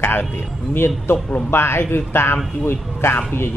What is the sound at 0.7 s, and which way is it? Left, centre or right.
A man's voice, left.